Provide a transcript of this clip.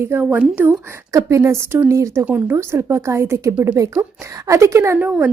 ಈಗ ಒಂದು ಕಪ್ಪಿನಷ್ಟು ನೀರು ತಗೊಂಡು ಸ್ವಲ್ಪ ಕಾಯೋದಕ್ಕೆ ಬಿಡಬೇಕು. ಅದಕ್ಕೆ ನಾನು.